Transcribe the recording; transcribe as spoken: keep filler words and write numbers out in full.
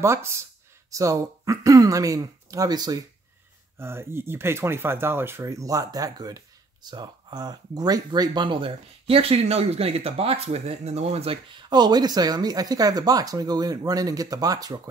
Bucks. So, I mean, obviously, uh, you, you pay twenty-five dollars for a lot that good. So, uh, great, great bundle there. He actually didn't know he was gonna get the box with it, and then the woman's like, oh, wait a second, let me, I think I have the box. Let me go in and run in and get the box real quick.